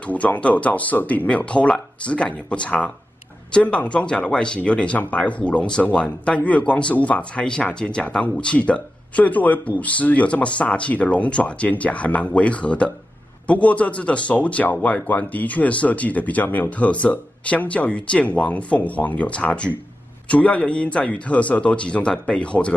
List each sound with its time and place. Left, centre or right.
0.0 s speech: centre